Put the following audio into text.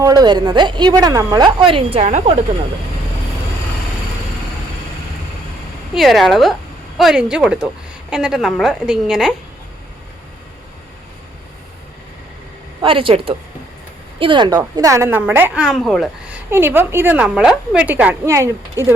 Hall വരുന്നത്. ഇവിടെ നമ്മൾ 1 ഇഞ്ചാണ് കൊടുക്കുന്നത്. ഈ ഒരളവ് 1 ഇഞ്ച് കൊടുത്തു. എന്നിട്ട് നമ്മൾ ഇതിങ്ങനെ വരച്ചെടുത്തു. ഇത് കണ്ടോ, ഇതാണ് നമ്മുടെ ആം ഹോള്. ഇനിയിപ്പം ഇത് നമ്മൾ ഞാൻ ഇത്.